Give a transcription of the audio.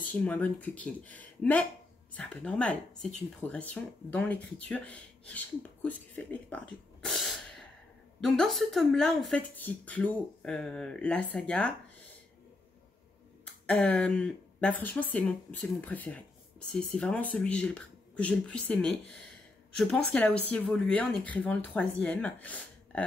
Aussi moins bonne que King. Mais c'est un peu normal, c'est une progression dans l'écriture et j'aime beaucoup ce que fait Leigh Bardugo. Donc dans ce tome-là, en fait, qui clôt la saga, bah franchement, c'est mon préféré. C'est vraiment celui que j'ai le plus aimé. Je pense qu'elle a aussi évolué en écrivant le troisième.